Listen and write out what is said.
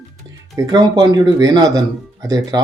విక్రమపాండ్యుడు వేనాథన్ అదే.